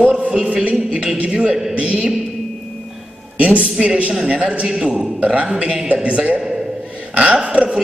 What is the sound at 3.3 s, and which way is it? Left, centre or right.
A man's voice, right.